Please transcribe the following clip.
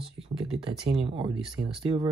You can get the titanium or the stainless steel version.